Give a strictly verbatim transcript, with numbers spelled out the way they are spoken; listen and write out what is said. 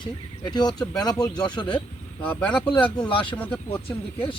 এটি হচ্ছে বেনাপোল যশোরের বেনাপোলের একদম লাশের মধ্যে পশ্চিম দিকে।